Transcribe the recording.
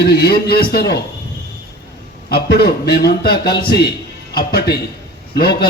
మీరు ఏం చేస్తారో అప్పుడు మేమంతా కలిసి అప్పటి లోకల్.